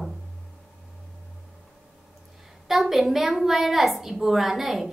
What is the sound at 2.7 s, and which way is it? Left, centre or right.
A woman's voice, centre.